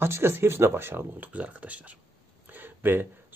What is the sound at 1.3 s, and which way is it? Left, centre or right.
Speech, right.